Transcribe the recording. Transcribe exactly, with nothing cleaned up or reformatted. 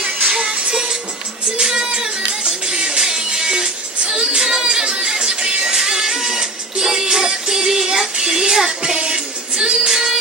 Giddy up, giddy up, giddy up, babe.